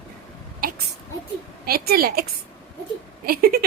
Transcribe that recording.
X. H അല്ല, X.